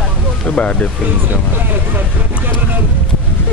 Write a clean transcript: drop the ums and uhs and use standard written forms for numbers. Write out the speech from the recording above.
Pe bari den vriendje, man.